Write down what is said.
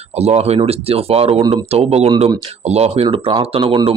അള്ളാഹുവിനോട് ഇസ്തിഗ്ഫാർ കൊണ്ടും തൗബ കൊണ്ടും അള്ളാഹുവിനോട് പ്രാർത്ഥന കൊണ്ടും.